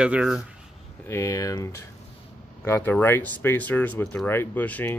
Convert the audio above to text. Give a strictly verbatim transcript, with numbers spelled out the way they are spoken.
Together and got the right spacers with the right bushing.